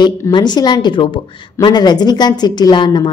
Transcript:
మనిషి లాంటి రోబో, మన రజనీకాంత్ సిటీలా అన్నమాట.